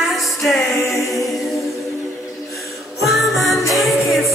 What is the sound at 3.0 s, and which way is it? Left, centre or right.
Music, centre.